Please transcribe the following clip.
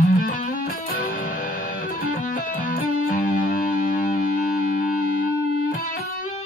(no speech)